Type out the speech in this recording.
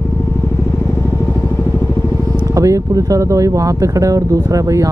अब एक पुलिस वाला तो भाई वहाँ पे खड़ा है और दूसरा भाई यहाँ।